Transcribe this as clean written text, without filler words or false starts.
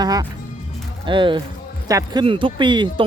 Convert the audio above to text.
นะฮะ จัดขึ้นทุกปีตรง